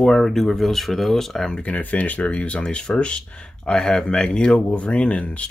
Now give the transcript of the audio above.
Before I do reviews for those, I'm going to finish the reviews on these first. I have Magneto, Wolverine, and